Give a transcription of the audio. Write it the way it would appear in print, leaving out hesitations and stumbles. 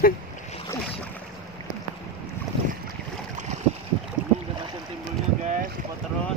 Ini ada pasir timbulnya guys, support terus.